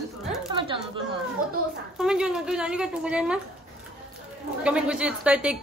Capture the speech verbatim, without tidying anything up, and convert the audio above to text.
たまちゃんのお父さん。お父さん。たまちゃんのお父さん、ありがとうございます。画面越しで伝えて。